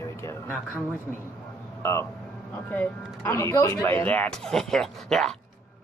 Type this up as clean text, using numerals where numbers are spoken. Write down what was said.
There we go. Now come with me. Oh. Okay. I'm a ghost What do you mean by again. that?